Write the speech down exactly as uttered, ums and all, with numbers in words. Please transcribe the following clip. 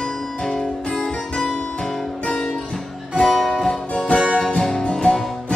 (no speech)